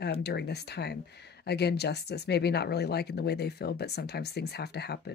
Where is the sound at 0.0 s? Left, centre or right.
Left.